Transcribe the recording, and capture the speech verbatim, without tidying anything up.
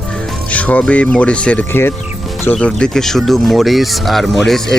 সবই মরিচের ক্ষেত, চতুর্দিকে শুধু মরিচ আর মরিচ।